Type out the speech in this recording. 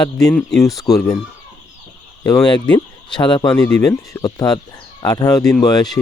7 দিন ইউজ করবেন এবং একদিন সাদা পানি দিবেন, অর্থাৎ 18 দিন বয়সে।